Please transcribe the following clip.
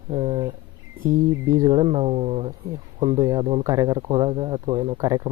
ಈ ಬೀಜಗಳನ್ನು ನಾವು ಒಂದು ಯಾವುದೋ ಒಂದು ಕಾರ್ಯಾಗಾರಕ್ಕೆ ಹೋದಾಗ ಅಥವಾ ಏನೋ ಕಾರ್ಯಕ್ರಮ.